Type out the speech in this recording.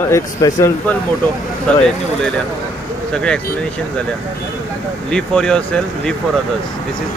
एक special. Simple motto, सगळ्यांनी उलयल्या, सगळे एक्सप्लेनेशन जाल्या. Live for yourself, live for others. This is.